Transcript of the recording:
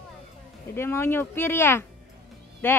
Dede mau nyupir ya? Dek.